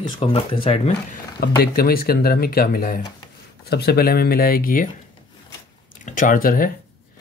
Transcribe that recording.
इसको हम रखते हैं साइड में। अब देखते हैं इसके अंदर हमें क्या मिला है। सबसे पहले हमें मिला है कि ये चार्जर है।